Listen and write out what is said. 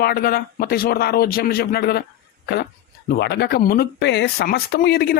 వాడు కదా. మత్తయి సువార్త 6వ అధ్యాయంలో చెప్పినాడు కదా. నువ్వు అడగక మునుపే సమస్తము ఎరిగిన.